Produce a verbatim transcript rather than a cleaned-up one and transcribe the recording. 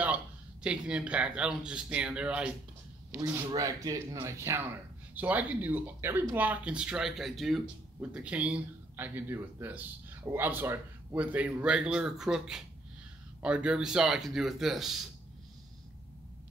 Taking impact, I don't just stand there, I redirect it and then I counter. So I can do every block and strike I do with the cane, I can do with this. Oh, I'm sorry, with a regular crook or derby style, I can do with this.